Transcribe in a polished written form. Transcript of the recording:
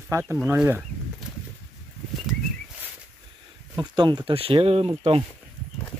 Phá tâm nó đi rồi. Mất tông tao xíu mất tông.